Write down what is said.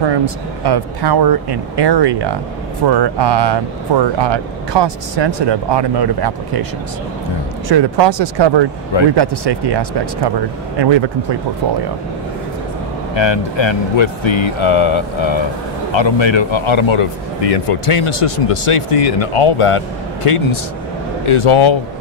Terms of power and area for cost-sensitive automotive applications. So the process covered, right. We've got the safety aspects covered, and we have a complete portfolio. And with the automotive, the infotainment system, the safety, and all that, Cadence is all